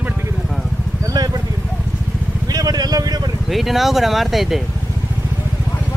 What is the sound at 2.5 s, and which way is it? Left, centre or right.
Speech, right.